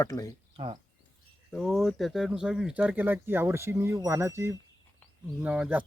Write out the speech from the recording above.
वाटलं हे. तो त्याच्यानुसार मी विचार केला की यावर्षी मी वाणाची जास्त.